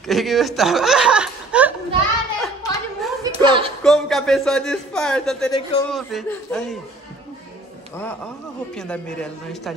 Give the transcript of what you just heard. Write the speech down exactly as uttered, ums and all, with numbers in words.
Que que você tava? Não dá, né? Não pode música. Como, como que a pessoa disfarça? Não tem nem como ver. Aí. Ó, ó a roupinha da Mirella não está.